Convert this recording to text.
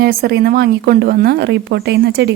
നഴ്സറിയിൽ നിന്ന് വാങ്ങിക്കൊണ്ടുവന്ന് റീപോർട്ട് ചെയ്യുന്ന ചെടികൾ.